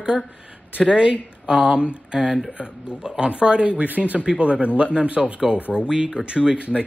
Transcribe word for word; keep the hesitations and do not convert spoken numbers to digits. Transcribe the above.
Today um, and uh, on Friday, we've seen some people that have been letting themselves go for a week or two weeks, and they